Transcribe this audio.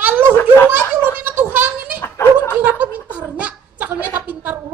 Aluh jua aja ulun ini tuha ini. Ulun kira pintarnya, sakalinya tapintar ulun.